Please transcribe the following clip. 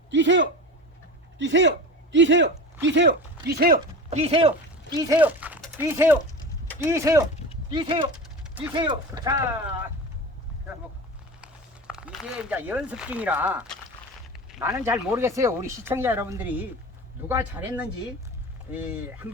뛰세요. 뛰세요. 뛰세요. 뛰세요. 뛰세요. 뛰세요. 뛰세요. 뛰세요. 뛰세요. 뛰세요. 뛰세요. 자, 뭐 이게 이제 연습 중이라 나는 잘 모르겠어요. 우리 시청자 여러분들이 누가 잘했는지.